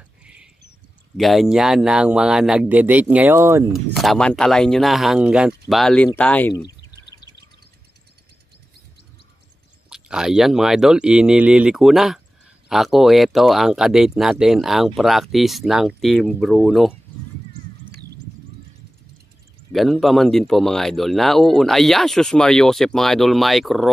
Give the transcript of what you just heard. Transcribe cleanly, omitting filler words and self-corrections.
Ganyan ang mga nagde-date ngayon. Samantalahin nyo na hanggang Valentine. Ayan mga idol, inililiko na. Ako, ito ang kadate natin, ang practice ng Team Bruno. Ganun pa man din po mga idol. Nauun. Ayan, Sus Mariosep mga idol, micro.